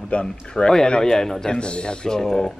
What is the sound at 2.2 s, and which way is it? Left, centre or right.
Speech, centre.